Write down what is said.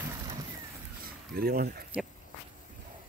Video on it? Yep.